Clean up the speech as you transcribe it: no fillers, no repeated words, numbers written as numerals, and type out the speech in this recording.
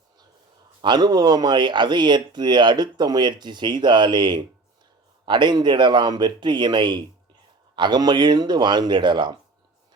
அனுபவமாய் அதை ஏற்று அடுத்த முயற்சி செய்தாலே அடைந்திடலாம் வெற்றியினை, அகமகிழ்ந்து வாழ்ந்திடலாம்.